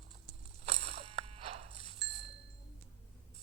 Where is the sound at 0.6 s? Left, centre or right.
Right.